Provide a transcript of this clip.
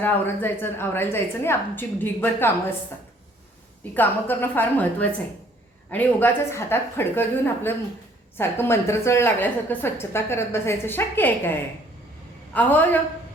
आवरत जायचं, आवरायला जायचं नाही. आमची ढीगभर कामं असतात, ती कामं करणं फार महत्त्वाचं आहे. आणि उगाचच हातात फडकं घेऊन आपलं सारखं मंत्रचळ लागल्यासारखं स्वच्छता करत बसायचं शक्य आहे काय? अहो.